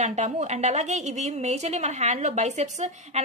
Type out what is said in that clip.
అంటాము. అండ్ అలాగే ఇవి మేజర్లీ మన హ్యాండ్ లో బైసెప్స్ అండ్